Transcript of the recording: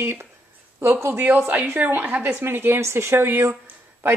Cheap local deals. I usually won't have this many games to show you, but I